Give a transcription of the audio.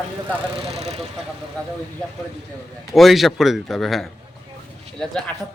তাদের মনে করো 10 টাকার দরকার আছে, ওই হিসাব করে দিতে হবে। ওই হিসাব করে দিতে হবে, হ্যাঁ। এটা হচ্ছে 78।